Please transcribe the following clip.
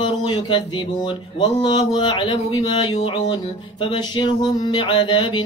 يكذبون والله أعلم بما يوعون فبشرهم بعذاب.